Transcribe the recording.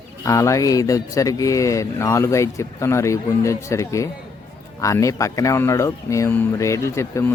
అలాగే ఇది వచ్చేసరికి 4-5 చెప్తున్నారు. ఈ పుంజు వచ్చేసరికి అన్నీ పక్కనే ఉన్నాడు. మేము రేట్లు చెప్పే ముందు.